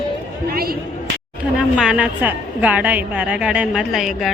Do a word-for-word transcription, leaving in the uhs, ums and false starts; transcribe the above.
ना मानाचा गाडा आहे, बारा गाड्यांमधला एक गाडा.